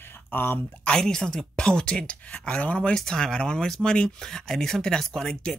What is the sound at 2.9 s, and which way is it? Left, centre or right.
Speech, centre.